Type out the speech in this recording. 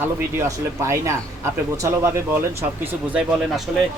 ভালো ভিডিও আসলে পাই না। আপনি গোছালোভাবে বলেন, সব কিছু বুঝাই বলেন। আসলে।